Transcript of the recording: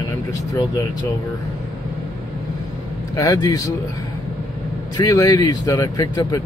And I'm just thrilled that it's over. I had these three ladies that I picked up at